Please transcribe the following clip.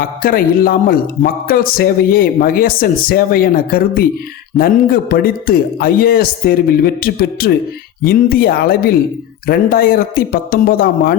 அக்கறை இல்லாமல் மக்கள் சேவையே மகேசன் சேவை என கருதி நன்கு படித்து IAS தேர்வில் வெற்றி பெற்று இந்திய அளவில் 2019ஆம்.